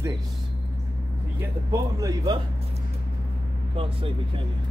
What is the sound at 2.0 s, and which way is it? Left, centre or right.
Speech, centre.